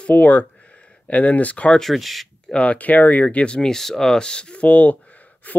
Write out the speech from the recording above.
4, and then this cartridge carrier gives me full